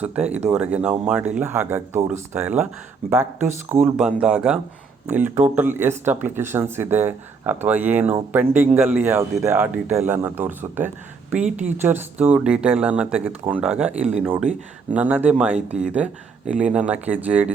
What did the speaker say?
ಇದುವರೆಗೆ ನಾವು ಮಾಡಿಲ್ಲ, ಹಾಗಾಗಿ ತೋರಿಸ್ತಾ ಇಲ್ಲ. Back to school ಬಂದಾಗ ಇಲ್ಲಿ ಟೋಟಲ್ ಎಷ್ಟು ಅಪ್ಲಿಕೇಶನ್ಸ್ ಇದೆ ಅಥವಾ ಏನು ಪೆಂಡಿಂಗಲ್ಲಿ ಯಾವುದಿದೆ, ಆ ಡೀಟೇಲನ್ನು ತೋರಿಸುತ್ತೆ. ಪಿ ಟೀಚರ್ಸ್ದು ಡೀಟೇಲನ್ನು ತೆಗೆದುಕೊಂಡಾಗ ಇಲ್ಲಿ ನೋಡಿ, ನನ್ನದೇ ಮಾಹಿತಿ ಇದೆ. ಇಲ್ಲಿ ನನ್ನ KGID.